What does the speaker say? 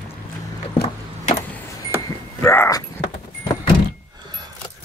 Ah.